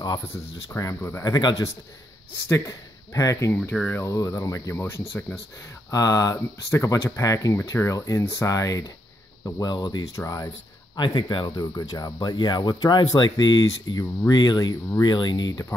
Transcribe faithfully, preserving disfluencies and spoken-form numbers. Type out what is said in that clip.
Office is just crammed with it. I think I'll just stick packing material. Ooh, that'll make you motion sickness. Uh, stick a bunch of packing material inside the well of these drives. I think that'll do a good job. But yeah, with drives like these, you really, really need to